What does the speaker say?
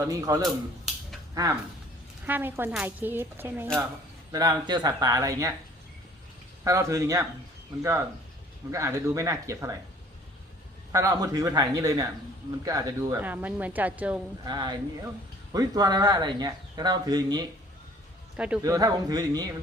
ตอนนี้เขาเริ่ม ห้าม ห้ามมีคนถ่ายคลิปใช่ไหม เวลาเจอสัตว์ป่าอะไรอย่างเงี้ย ถ้าเราถืออย่างเงี้ย มันก็อาจจะดูไม่น่าเกลียดเท่าไหร่ ถ้าเราเอามือถือมาถ่ายอย่างนี้เลยเนี่ย มันก็อาจจะดูแบบ มันเหมือนเจาะจง อย่างนี้เฮ้ยตัวอะไรวะอะไรอย่างเงี้ยแต่ถ้าเราถืออย่างนี้ ก็ดู หรือถ้าผมถืออย่างนี้